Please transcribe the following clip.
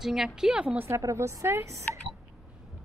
Aqui, ó, vou mostrar pra vocês.